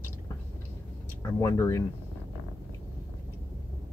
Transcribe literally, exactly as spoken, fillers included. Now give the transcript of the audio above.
I'm wondering.